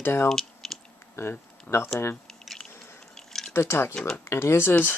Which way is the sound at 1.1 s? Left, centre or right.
Left.